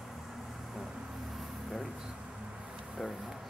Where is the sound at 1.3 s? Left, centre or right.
Centre.